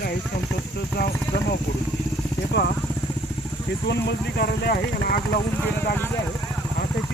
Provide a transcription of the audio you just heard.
आहे संतप्त जमाव पडून. हे पहा, हे दोन मजली कार्यालय आहे, याला आग लावून देण्यात आलेली आहे. आताची.